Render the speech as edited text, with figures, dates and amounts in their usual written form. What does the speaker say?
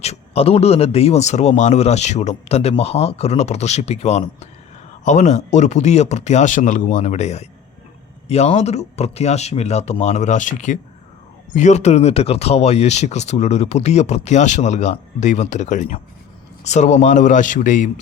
അതുകൊണ്ട് തന്നെ ദൈവം സർവ്വമാനവരാശിയോടും തന്റെ മഹാകരുണ പ്രദർശിപ്പിക്കുവാനും അവന് ഒരു പുതിയ പ്രത്യാശ നൽകുവാനും ഇടയായി. യാതൊരു പ്രത്യാശയുമില്ലാത്ത മാനവരാശിക്ക് ഉയർത്തെഴുന്നേറ്റ കർത്താവായ യേശു ക്രിസ്തുവിലൂടെ ഒരു പുതിയ പ്രത്യാശ നൽകാൻ ദൈവത്തിന് കഴിഞ്ഞു. സർവ്വമാനവരാശിയുടെയും.